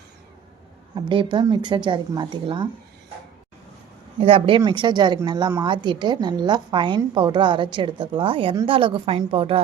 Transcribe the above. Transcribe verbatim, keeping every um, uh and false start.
அப்படியே இப்போ மிக்சர் ஜாருக்கு மாற்றிக்கலாம். இதை அப்படியே மிக்சர் ஜாருக்கு நல்லா மாற்றிட்டு நல்லா ஃபைன் பவுடராக அரைச்சி எடுத்துக்கலாம். எந்த அளவுக்கு ஃபைன் பவுடராக